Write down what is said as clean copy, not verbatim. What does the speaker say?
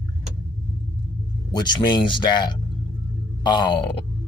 Which means that